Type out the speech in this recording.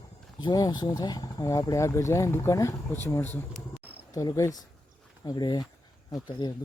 જોઈએ શું થાય. હવે આપણે આગળ જઈએ દુકાને, પછી મળશું. તો કહીશ આપણે આવતા રહીએ.